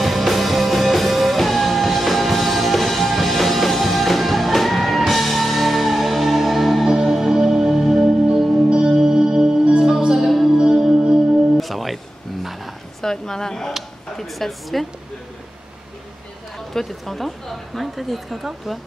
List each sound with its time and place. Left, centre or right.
0.0 s music: centre
13.0 s a sound: centre
16.5 s a woman's voice: centre